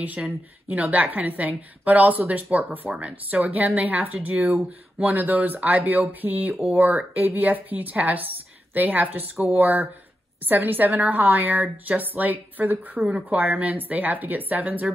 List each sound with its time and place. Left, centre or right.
0.2 s a woman's voice: centre
6.5 s speech: centre
6.8 s a woman's voice: right